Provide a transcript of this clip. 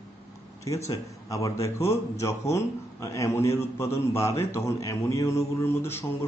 ঠিক আছে? আবার দেখো, যখন অ্যামোনিয়ার উৎপাদন বাড়ে তখন অ্যামোনিয়া অণুগুলোর মধ্যে সংঘর্ষ।